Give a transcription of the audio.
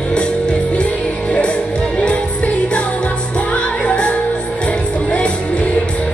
Makes me bigger, makes me that much smarter. Thanks for making me.